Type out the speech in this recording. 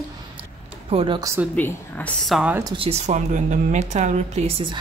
Products would be a salt, which is formed when the metal replaces